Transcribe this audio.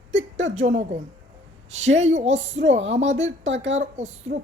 প্রত্যেকটা জনগণ সেই অস্ত্র, আমাদের টাকার অস্ত্র।